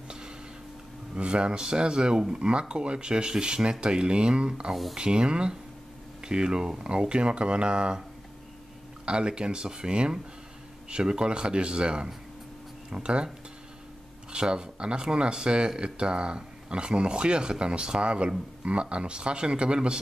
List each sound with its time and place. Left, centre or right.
1.1 s speech: right
9.0 s speech: right
14.3 s speech: right